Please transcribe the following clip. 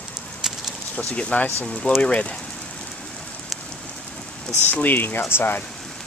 It's supposed to get nice and glowy red. It's sleeting outside.